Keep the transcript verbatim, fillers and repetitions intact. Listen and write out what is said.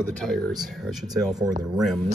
The tires, I should say all four of the rims.